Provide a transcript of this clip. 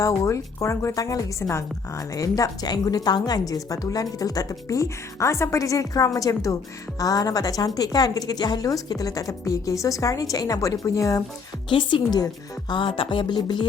Gaul, korang guna tangan lagi senang. Ha, end up Cik Ain guna tangan je. Spatula ni kita letak tepi. Ha, sampai dia jadi crumb macam tu. Ha, nampak tak cantik kan? Kecil-kecil halus, kita letak tepi. Okay, so sekarang ni Cik Ain nak buat dia punya casing dia. Ha, tak payah beli-beli.